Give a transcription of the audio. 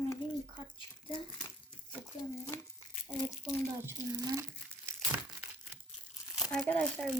Bir kart çıktı. Okuyamıyorum. Evet, bunu da açalım hemen. Arkadaşlar.